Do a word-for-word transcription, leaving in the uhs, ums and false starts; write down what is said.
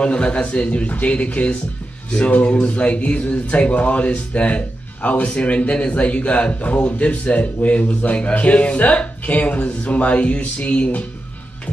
Like I said, it was Jadakiss. So it was like these were the type of artists that I was hearing. Then it's like you got the whole Dipset where it was like Cam, Dipset? Cam was somebody you see.